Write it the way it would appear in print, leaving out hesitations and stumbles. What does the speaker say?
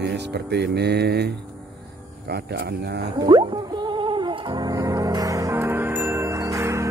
Seperti ini keadaannya tuh.